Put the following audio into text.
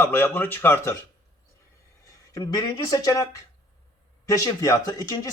Tabloya bunu çıkartır. Şimdi birinci seçenek peşin fiyatı, ikinci